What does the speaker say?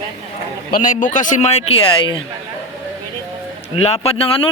Panay bukas si Marky ay. Lapad ng ano.